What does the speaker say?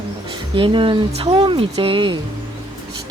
얘는 처음 이제.